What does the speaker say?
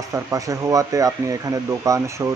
রাস্তার পাশে হওয়াতে আপনি এখানে দোকান,